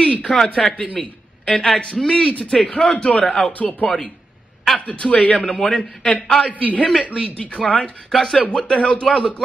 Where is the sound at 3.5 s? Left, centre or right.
Left.